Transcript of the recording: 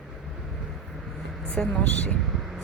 Це наші.